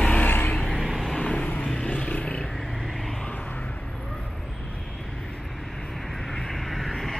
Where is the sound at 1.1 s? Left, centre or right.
Left.